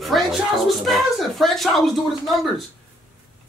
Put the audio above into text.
Franchise was spazzing. Franchise was doing his numbers.